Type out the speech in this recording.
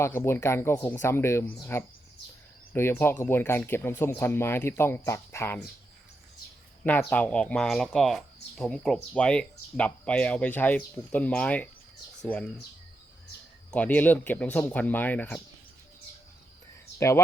กระบวนการก็คงซ้ำเดิมครับ โดยเฉพาะกระบวนการเก็บน้ำส้มควันไม้ที่ต้องตักถ่าน หน้าเตาออกมาแล้วก็ถมกลบไว้ดับไปเอาไปใช้ปลูกต้นไม้สวน ก่อนที่จะเริ่มเก็บน้ำส้มควันไม้นะครับ แต่ว่า